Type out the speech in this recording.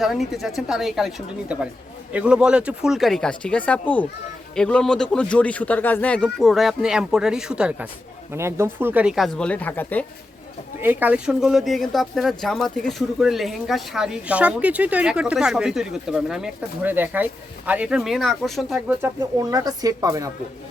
যারা নিতে চাচ্ছেন তারা এই কালেকশনটি নিতে পারেন। এগুলো বলে হচ্ছে ফুলকারি কাজ, ঠিক আছে আপু? এগুলোর মধ্যে কোনো জরি সুতার কাজ নেই, একদম পুরোটাই আপনি এমব্রয়ডারি সুতার কাজ, মানে একদম ফুলকারি কাজ বলে ঢাকাতে। তো এই কালেকশনগুলো দিয়ে কিন্তু আপনারা জামা থেকে শুরু করে লেহেঙ্গা, শাড়ি, গাউন সবকিছুই তৈরি করতে পারবেন। সবই তৈরি করতে পারবেন। আমি একটা ধরে দেখাই। আর এটার মেন আকর্ষণ থাকবে হচ্ছে আপনি ওড়নাটা সেট পাবেন আপু।